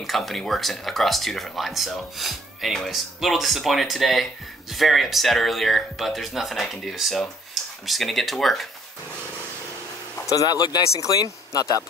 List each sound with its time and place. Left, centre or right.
0.0 s speech: centre
10.2 s speech: left